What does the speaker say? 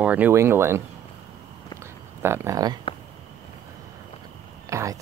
Or New England, for that matter. And I